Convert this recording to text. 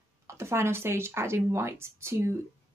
At the final stage, adding white to